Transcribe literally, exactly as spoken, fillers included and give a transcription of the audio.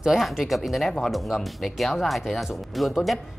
Giới hạn truy cập internet và hoạt động ngầm để kéo dài thời gian sử dụng luôn tốt nhất.